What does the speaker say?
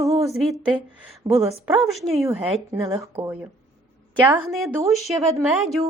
Звідти було справжньою геть нелегкою. Тягни дужче, ведмедю.